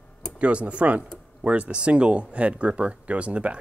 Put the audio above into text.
goes in the front, whereas the single head gripper goes in the back.